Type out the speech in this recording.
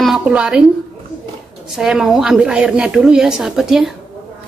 Mau keluarin, saya mau ambil airnya dulu ya sahabat ya.